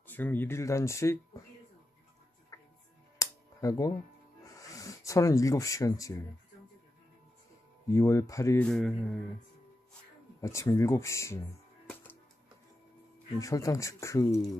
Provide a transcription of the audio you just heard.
지금 1일 단식 하고 37시간째 2월 8일 아침 7시 혈당 체크.